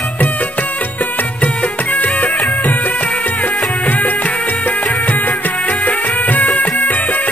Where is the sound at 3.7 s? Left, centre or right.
Left.